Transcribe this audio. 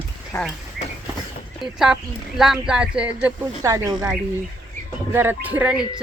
हा, चाप लांब जायचं, जपून चालव गाडी जरा थिराणी.